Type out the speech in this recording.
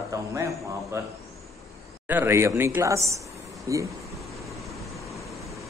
हूँ मैं वहाँ पर। इधर रही अपनी क्लास ये।